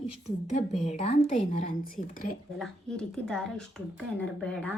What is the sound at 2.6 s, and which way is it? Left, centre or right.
Speech, centre.